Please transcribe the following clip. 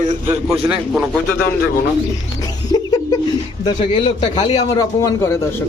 কইছি না, কোনো কইতে দেওয়ান যাবো না। দর্শক, এই লোকটা খালি আমার অপমান করে দর্শক।